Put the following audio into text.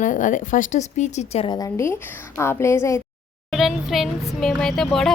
అదే first speech ఇచ్చారు కదండి, ఆ ప్లేస్ అయితే. చూడండి ఫ్రెండ్స్, మేమైతే బోడా.